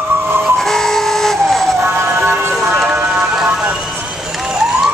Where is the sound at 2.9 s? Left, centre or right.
Centre.